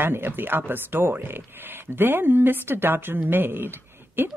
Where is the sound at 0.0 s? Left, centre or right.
Right.